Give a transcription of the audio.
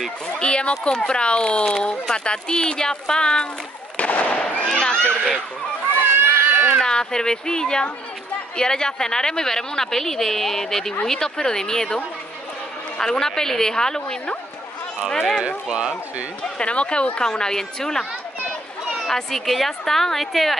Y hemos comprado patatillas, pan, una cerveza, una cervecilla. Y ahora ya cenaremos y veremos una peli de dibujitos, pero de miedo. Alguna peli de Halloween, ¿no? A ver, ¿cuál? Sí. Tenemos que buscar una bien chula. Así que ya está. Este